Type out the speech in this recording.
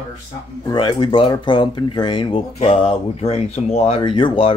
Or something. Right, we brought our pump and drain. We'll drain some water, your water.